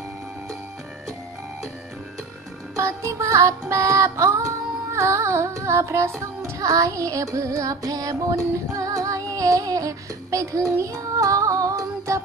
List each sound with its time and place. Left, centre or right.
2.7 s music: right